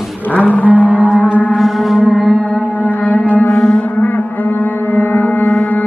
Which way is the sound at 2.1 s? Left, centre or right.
Centre.